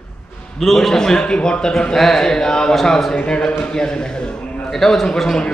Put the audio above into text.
দুটো দুটো রকম। কি ভর্তা টর্তা হ্যাঁ, আছে, ডাল কষা আছে। এটা কি কি আছে দেখা যাবে। এটা হচ্ছে কষা মুরগির।